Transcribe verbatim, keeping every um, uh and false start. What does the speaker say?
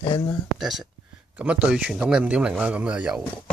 N 啦，that's it。咁啊對傳統嘅五點零啦，咁啊由。